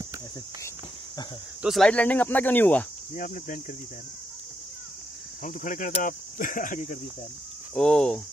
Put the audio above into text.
ऐसे। तो slide landing अपना क्यों नहीं हुआ? नहीं, आपने पेंट कर दी पैर। हम तो खड़े खड़े थे, आप आगे कर दिए पैर। ओ।